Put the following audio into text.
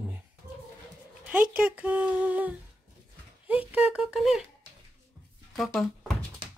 Hi, Coco. Hi, Coco. Come here. Coco.